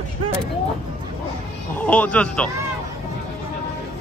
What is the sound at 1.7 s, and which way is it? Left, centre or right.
Speech, centre.